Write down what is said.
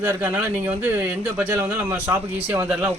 தான் இருக்கறனால நீங்கள் வந்து எந்த பட்ஜெட்டில் வந்தாலும் நம்ம ஷாப்புக்கு ஈஸியாக வந்துடலாம்.